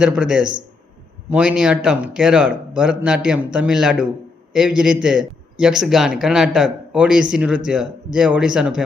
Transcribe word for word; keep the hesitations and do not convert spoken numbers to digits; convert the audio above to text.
આંધ્રપ્રદેશ, મોહિનીઅટ્ટમ કેરળ, ભરતનાટ્યમ તમિલનાડુ. એવી જ રીતે યક્ષગાન કર્ણાટક, ઓડિસી નૃત્ય જે ઓડિશાનું.